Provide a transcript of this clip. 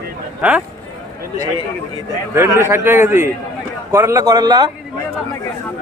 হ্যাঁ, ভেন্ডি 60 টাকা কেজি। করলা করলা।